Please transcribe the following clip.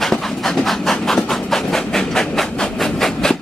(no speech)